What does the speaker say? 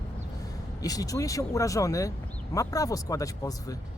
Jeśli czuje się urażony, ma prawo składać pozwy.